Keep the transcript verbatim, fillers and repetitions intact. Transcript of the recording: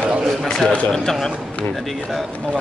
Smashnya kenceng kan, jadi kita mau.